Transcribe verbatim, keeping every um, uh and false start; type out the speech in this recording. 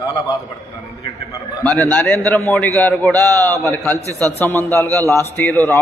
చాలా బాధపడుతున్నాను, ఎందుకంటే మన మరి నరేంద్ర మోడీ గారు కూడా మరి కలిసి సత్సంబంధాలుగా లాస్ట్ ఇయర్.